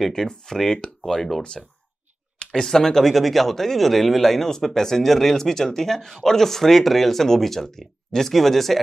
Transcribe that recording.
Freight corridor से। इस समय कभी कभी क्या होता है कि जो रेलवे लाइन है उस पर पैसेंजर रेल्स भी चलती हैं और जो फ्रेट रेल्स हैं वो भी चलती है, जिसकी वजह से।